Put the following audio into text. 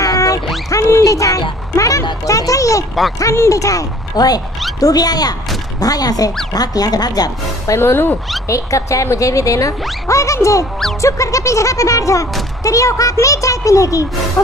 ठंडी चाय। मैडम चाय चाहिए? ठंडी चाय। ओए तू भी आ गया, भाग यहाँ से, भाग यहाँ से, भाग जा। ओए मोनू, एक कप चाय मुझे भी देना। ओए गंजे, चुप करके अपनी जगह पे बैठ जा, तेरी औकात नहीं चाय पीने की।